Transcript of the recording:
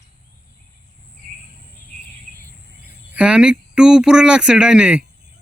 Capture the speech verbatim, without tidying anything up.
এখন একটু উপরে লাগছে ডাইনে।